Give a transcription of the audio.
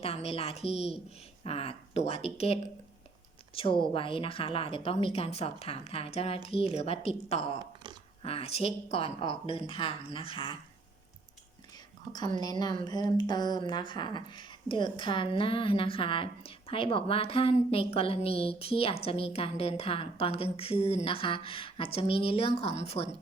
ตามเวลาที่ ตั๋ว ticket โชว์ไว้นะคะ เราอาจจะต้องมีการสอบถามทางเจ้าหน้าที่หรือว่าติดต่อ เช็คก่อนออกเดินทางนะคะ ขอคำแนะนำเพิ่มเติมนะคะ The Arcana นะคะไพ่บอกว่าท่านในกรณีที่อาจจะมีการเดินทางตอนกลางคืนนะคะ อาจจะมีในเรื่องของฝน